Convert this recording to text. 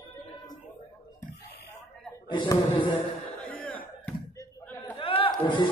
इस फिर से कोशिश।